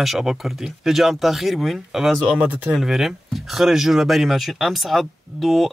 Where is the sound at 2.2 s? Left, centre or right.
Right.